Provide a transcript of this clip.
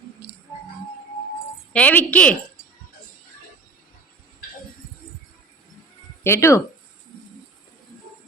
ఏ విక్కీ, ఎటు?